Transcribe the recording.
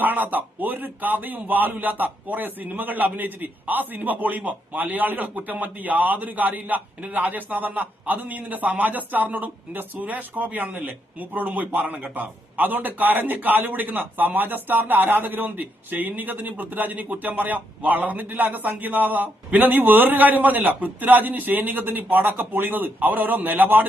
കാണാത്ത ഒരു കഥയും വാലുമില്ലാത്ത കുറെ സിനിമകളിൽ അഭിനയിച്ചിട്ട് ആ സിനിമ പൊളിയുമ്പോ മലയാളികളെ കുറ്റം പറ്റി യാതൊരു കാര്യമില്ല. എന്റെ രാജേഷ് നാഥണ്ണ, അത് നീ നിന്റെ സമാജ സ്റ്റാറിനോടും നിന്റെ സുരേഷ് ഗോപിയാണെന്നല്ലേ മൂപ്പരോടും പോയി പറയണം കേട്ടോ. അതുകൊണ്ട് കരഞ്ഞ് കാല് പിടിക്കുന്ന സമാജ സ്റ്റാറിന്റെ ആരാധകര് വന്നിട്ട് ഷൈനികത്തിനും പൃഥ്വിരാജിനെയും കുറ്റം പറയാൻ വളർന്നിട്ടില്ല എന്റെ സംഗീതാഥ. പിന്നെ നീ വേറൊരു കാര്യം പറഞ്ഞില്ല, പൃഥ്വിരാജിന് ഷൈനികത്തിന് പടക്ക പൊളിയുന്നത് അവരോരോ നിലപാട്.